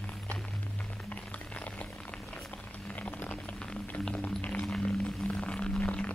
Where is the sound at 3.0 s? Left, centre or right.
Left.